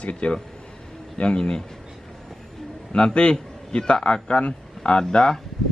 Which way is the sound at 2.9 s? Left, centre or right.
Left.